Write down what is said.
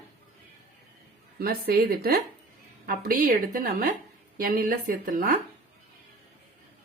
இந்த மாதிரி செய்துட்டு அப்படியே எடுத்து நம்ம எண்ணெயில் சேர்த்துடலாம்.